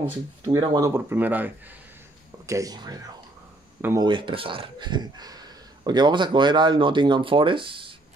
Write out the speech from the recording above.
Como si estuviera jugando por primera vez. Ok, bueno, no me voy a estresar. Ok, vamos a coger al Nottingham Forest.